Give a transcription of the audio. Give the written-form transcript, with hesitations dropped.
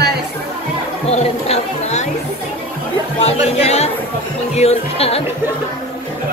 Polenta fries, wanginya menggiurkan.